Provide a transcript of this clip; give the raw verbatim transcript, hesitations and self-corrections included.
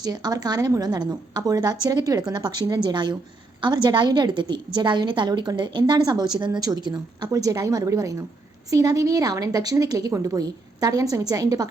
അവർ കാനനം മുഴുവൻ നടന്നു. അപ്പോഴതാ ചിറകറ്റു കിടക്കുന്ന പക്ഷീന്ദ്രൻ ജഡായു. അവർ ജഡായുവിന്റെ അടുത്തെത്തി ജഡായുവിനെ തലോടിക്കൊണ്ട് എന്താണ് സംഭവിച്ചതെന്ന് ചോദിക്കുന്നു. അപ്പോൾ ജഡായു മറുപടി പറയുന്നു, സീതാദേവിയെ രാവണൻ ദക്ഷിണ ദിക്കിലേക്ക് കൊണ്ടുപോയി. തടയാൻ ശ്രമിച്ച എന്റെ.